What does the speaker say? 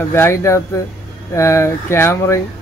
ബാഗിന്റെ അകത്ത് ക്യാമറയും.